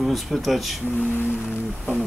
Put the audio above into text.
Chciałbym spytać pana